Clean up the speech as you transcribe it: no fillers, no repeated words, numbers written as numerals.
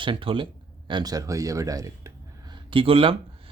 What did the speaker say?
হলে অ্যান্সার হয়ে যাবে ডাইরেক্ট। কী করলাম?